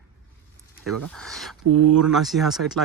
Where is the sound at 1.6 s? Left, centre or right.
Right.